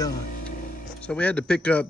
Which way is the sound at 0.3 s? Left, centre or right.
Left.